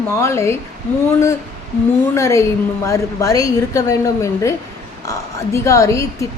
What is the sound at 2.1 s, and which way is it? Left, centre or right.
A woman's voice, centre.